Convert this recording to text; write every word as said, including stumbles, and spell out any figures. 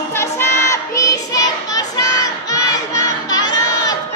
تا شب پیشت باشم قلبم برات.